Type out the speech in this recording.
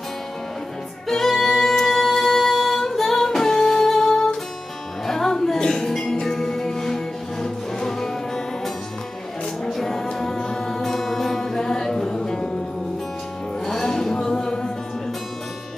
It's been the road of many a boy, and God, I know I would.